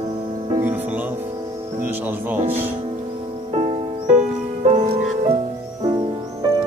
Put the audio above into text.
Beautiful Love. Dus als wals.